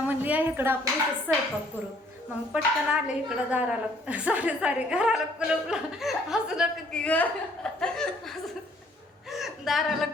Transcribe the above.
म्हणली, या इकडं, आपण इथं स्वयंपाक करू. मग पटकन आले इकडं दाराला, सारे सारे घराला कुलूप. असं नका की ग, दाराला.